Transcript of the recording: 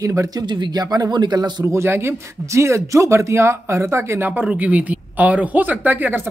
इन भर्तियों के जो विज्ञापन है वो निकलना शुरू हो जाएंगे, जी जो भर्तियां अर्हता के नाम पर रुकी हुई थी। और हो सकता है कि अगर सब